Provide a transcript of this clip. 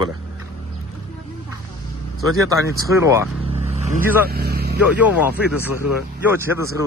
了。昨天打你催了啊，你就说要网费的时候，要钱的时候。